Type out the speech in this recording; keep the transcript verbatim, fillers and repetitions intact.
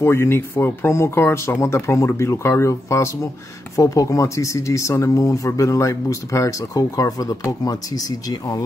Four unique foil promo cards. So I want that promo to be Lucario if possible. Four Pokemon T C G Sun and Moon Forbidden Light booster packs. A code card for the Pokemon T C G Online.